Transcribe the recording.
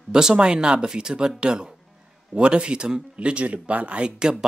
በሰማይና በፊትህ በደልሁ፣ ወደፊትም ልጅህ ልባል አይገባ።